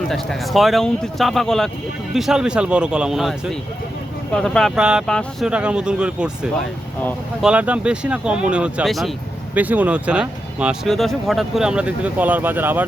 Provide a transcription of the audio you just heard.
50 টাকা। 6টা 29। চাপা কলা, বিশাল বিশাল বড় কলা মনে হচ্ছে। প্রায় প্রায় 500 টাকার মতন করে পড়ছে। ও, কলার দাম বেশি না কম মনে হচ্ছে আপনার? বেশি। বেশি মনে হচ্ছে না? প্রিয় দর্শক, হঠাৎ করে আমরা দেখতে পাই কলার বাজার আবার।